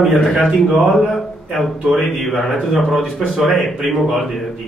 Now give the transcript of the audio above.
Gli attaccanti in gol e autori di veramente di una prova di spessore e primo gol di